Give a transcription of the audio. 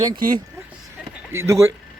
Dzięki. I długo.